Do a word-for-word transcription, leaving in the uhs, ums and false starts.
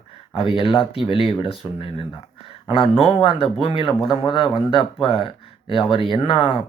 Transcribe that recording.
அவை எல்லாத்தையும் வெளியே விட சொன்னேன். ஆனால் நோவா அந்த பூமியில் முத முத வந்தப்போ அவர் என்ன